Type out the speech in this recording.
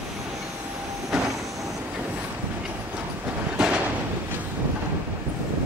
(no speech)